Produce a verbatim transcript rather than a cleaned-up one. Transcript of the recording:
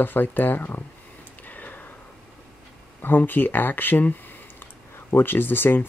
Stuff like that. Um, HomeKey Action, which is the same.